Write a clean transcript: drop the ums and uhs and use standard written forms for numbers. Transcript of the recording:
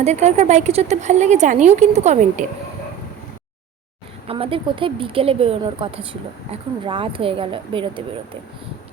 আমাদের কার কার বাইকে চড়তে ভালো লাগে জানিও কিন্তু কমেন্টে। আমাদের কোথায় বিকেলে বেরোনোর কথা ছিল, এখন রাত হয়ে গেল বেরোতে বেরোতে।